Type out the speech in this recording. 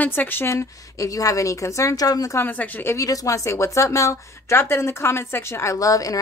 Section. If you have any concerns, drop them in the comment section. If you just want to say what's up, Mel, drop that in the comment section. I love interacting.